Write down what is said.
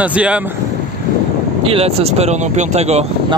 Zjem i lecę z peronu piątego na